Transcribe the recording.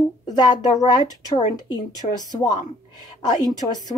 that the rat turned into a swan.